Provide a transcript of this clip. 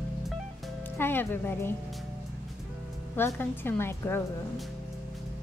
Hi everybody, welcome to my grow room.